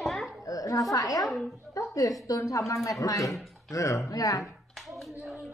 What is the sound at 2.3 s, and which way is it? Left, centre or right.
A woman's voice, left.